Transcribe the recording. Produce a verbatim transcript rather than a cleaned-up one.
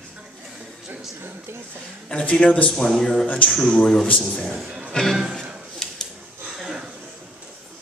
And if you know this one, you're a true Roy Orbison fan.